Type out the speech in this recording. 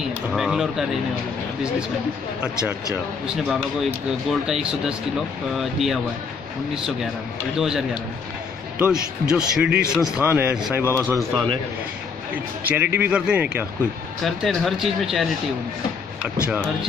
है, बेंगलोर का रहने वाला बिजनेसमैन। अच्छा। उसने बाबा को एक गोल्ड का 110 किलो दिया हुआ है 1911 में, 2011 में। तो जो शिरडी संस्थान है, साईं बाबा संस्थान है, चैरिटी भी करते हैं क्या कोई? करते हैं, हर चीज़ में चैरिटी उनका। अच्छा। हर।